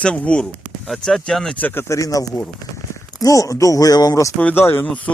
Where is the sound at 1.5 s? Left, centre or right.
Left.